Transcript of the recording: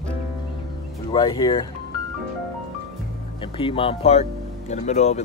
We right here in Piedmont Park, in the middle of